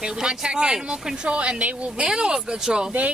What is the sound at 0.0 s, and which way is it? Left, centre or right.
Speech, right.